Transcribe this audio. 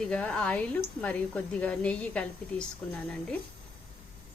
కొద్దిగా ఆయిల్ మరియు కొద్దిగా నెయ్యి కలిపి తీసుకున్నానండి.